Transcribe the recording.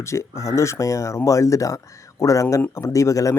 சந்தோஷ் பையன் ரொம்ப அழுதுட்டான். கூட ரங்கன் அப்புறம் தீபக் எல்லாமே.